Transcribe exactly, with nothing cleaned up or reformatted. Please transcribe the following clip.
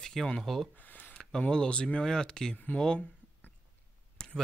Онҳо ба мо лозим меояд, ки мо.